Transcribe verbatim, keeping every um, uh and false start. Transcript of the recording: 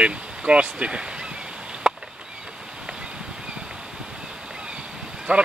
Kastike.